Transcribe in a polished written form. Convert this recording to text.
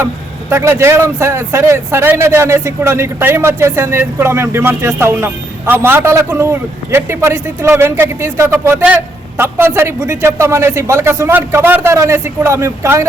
తగల చేయడం సరైనదే అనేసి కూడా నీకు టైం వచ్చేసి అనేది కూడా మేము డిమాండ్ చేస్తూ ఉన్నాం. ఆ మాటలకు నువ్వు ఎట్టి పరిస్థితుల్లో వెనుకకి తీసుకోకపోతే తప్పనిసరి బుద్ధి చెప్తామనేసి బల్క సుమన్ ఖబర్దార్ అనేసి కూడా మేము కాంగ్రెస్.